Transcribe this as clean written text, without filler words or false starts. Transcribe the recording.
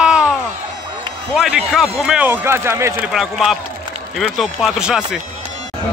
Foi de capul meu, ocazia meciului până acum. E minutul 46.